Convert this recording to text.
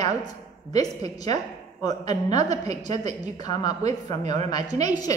Out this picture or another picture that you come up with from your imagination.